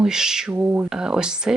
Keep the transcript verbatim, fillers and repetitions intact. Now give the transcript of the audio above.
Що ось це.